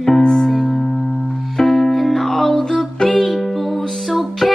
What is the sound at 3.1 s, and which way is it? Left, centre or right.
Music, left.